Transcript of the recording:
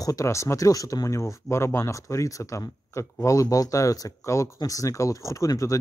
Хоть раз смотрел, что там у него в барабанах творится, там, как валы болтаются, в каком состоянии колодки. Хоть кто-нибудь это